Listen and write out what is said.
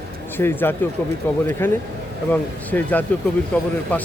সেই জাতীয় কবির কবর এখানে এবং সেই জাতীয় কবির কবরের পাশে।